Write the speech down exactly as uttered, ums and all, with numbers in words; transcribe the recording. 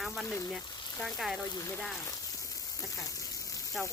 ำวันหนึ่งเนี่ยร่างกายเราอยู่ไม่ได้ นะคะ เรา